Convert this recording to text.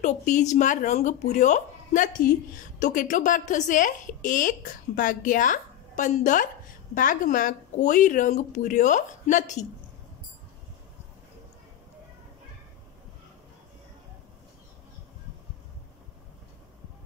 ટોપીજમાં રંગ પૂર્યો નથી. તો કેટલો ભાગ થશે? 1/15 ભાગમાં કોઈ રંગ પૂર્યો નથી.